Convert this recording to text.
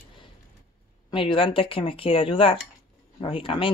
Mi ayudante es que me quiere ayudar, lógicamente.